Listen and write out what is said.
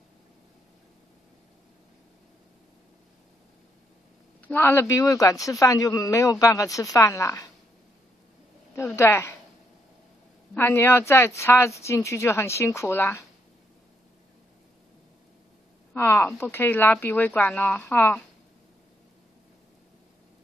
拉了鼻胃管吃饭就没有办法吃饭了，对不对？那你要再插进去就很辛苦了。啊，不可以拉鼻胃管哦，啊。